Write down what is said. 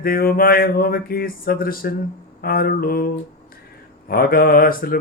ദൈവമായ യഹോവയ്ക്ക് സദൃശൻ ആരുള്ളൂ? ആകാശത്തിലും.